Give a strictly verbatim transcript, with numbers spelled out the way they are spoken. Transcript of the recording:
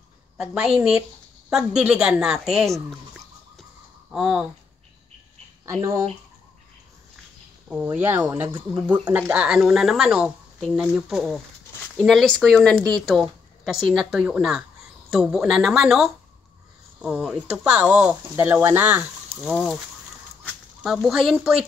Pag mainit, pagdiligan natin. Oh. Ano? Oh, yan oh. Nag, nag-aano na naman oh. Tingnan niyo po oh. Inalis ko yung nandito kasi natuyo na. Tubo na naman oh. Oh, ito pa oh. Dalawa na. Oh. Mabuhayin po ito.